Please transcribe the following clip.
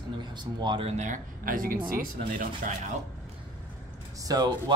And then we have some water in there, as you can see, so then they don't dry out. So what